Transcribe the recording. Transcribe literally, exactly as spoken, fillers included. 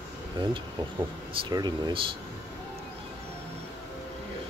And, oh, it started nice.